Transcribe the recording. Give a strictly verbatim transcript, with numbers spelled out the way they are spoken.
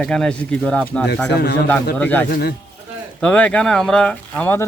এখানে এসে কি করে আপনার টাকা পয়সা দান করা যায়। তবে এখানে আমরা আমাদের।